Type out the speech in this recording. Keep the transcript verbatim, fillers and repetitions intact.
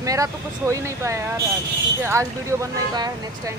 मेरा तो कुछ हो ही नहीं पाया यार आज, ठीक है, आज वीडियो बन नहीं पाया, नेक्स्ट टाइम।